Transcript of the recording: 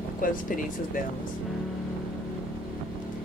Com as experiências delas.